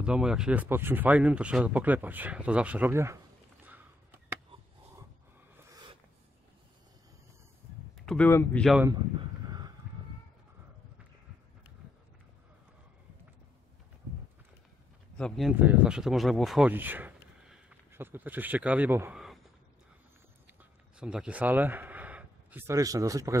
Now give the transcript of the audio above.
Wiadomo, jak się jest pod czymś fajnym, to trzeba to poklepać. Ja to zawsze robię. Tu byłem, widziałem. Zamknięte jest, zawsze to można było wchodzić. W środku też jest ciekawie, bo są takie sale historyczne dosyć.